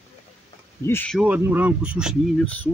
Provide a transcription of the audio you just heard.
Еще одну рамку сушнины.